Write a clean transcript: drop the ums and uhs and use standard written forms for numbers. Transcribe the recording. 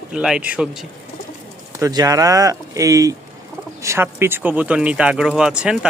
Light সবজি। তো যারা এই 7 পিস কবুতর নিতে আগ্রহ আছেন।